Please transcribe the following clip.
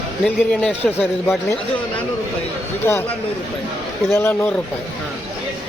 ನೀಲಗಿರಿ ಎಣ್ಣೆ ಎಷ್ಟು ಸರ್ ಇದು ಬಾಟ್ಲಿ? ಅದು 400 ರೂಪಾಯಿ, ಇದು 100 ರೂಪಾಯಿ. ಇದೆಲ್ಲ 100 ರೂಪಾಯಿ.